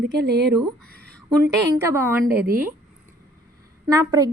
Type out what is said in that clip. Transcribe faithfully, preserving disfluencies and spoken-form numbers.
అందుకే లేరు, ఉంటే ఇంకా బాగుండేది. నా ప్రెగ్.